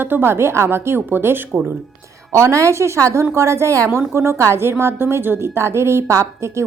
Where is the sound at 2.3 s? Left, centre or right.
Right.